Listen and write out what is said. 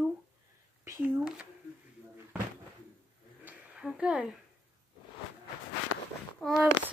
Pew. Okay. All I have to